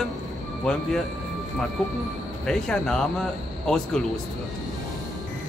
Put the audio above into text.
Wollen wir mal gucken, welcher Name ausgelost wird.